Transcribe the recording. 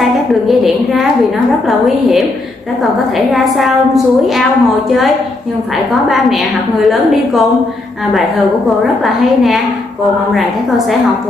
Các đường dây điện ra vì nó rất là nguy hiểm. Các con có thể ra sông, suối, ao, hồ chơi, nhưng phải có ba mẹ hoặc người lớn đi cùng. Bài thơ của cô rất là hay nè. Cô mong rằng các con sẽ học.